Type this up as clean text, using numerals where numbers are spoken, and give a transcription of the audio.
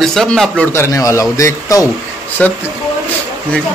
सब मैं अपलोड करने वाला हूँ, देखता हूँ सब।